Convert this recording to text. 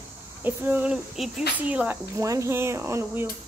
If you see like one hand on the wheel,